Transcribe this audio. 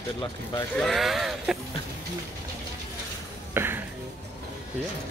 Good luck and bad luck. Yeah.